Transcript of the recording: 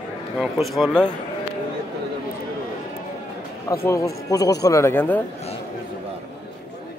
Qo'chqorlar. Qo'zi qo'chqorlar ekanda.